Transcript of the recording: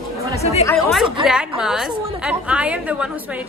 So they all grandmas, and I am the one who's 22.